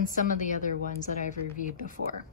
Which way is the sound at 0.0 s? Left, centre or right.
Left.